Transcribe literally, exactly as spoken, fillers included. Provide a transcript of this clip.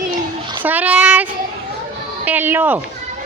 સરસ. પહેલો.